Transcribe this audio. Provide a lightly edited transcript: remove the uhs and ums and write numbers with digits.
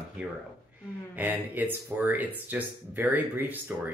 Hero. And it's just very brief story.